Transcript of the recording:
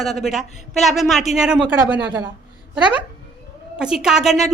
હતા બેટા? પહેલાં આપણે માટીના રમકડા બનાવતા હતા, બરાબર? પછી કાગળના.